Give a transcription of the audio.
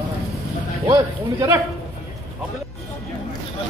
ओए फोन नीचे रख।